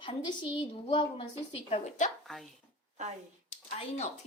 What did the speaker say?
반드시 누구하고만 쓸 수 있다고 했죠? I. I. I는 어떻게